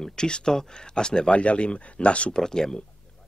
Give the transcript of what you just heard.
Čisto, a s nevaljalim nasuprot njemu.